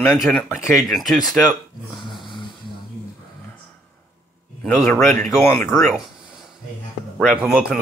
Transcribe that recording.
Mention it, my Cajun two-step. And those are ready to go on the grill. Wrap them up in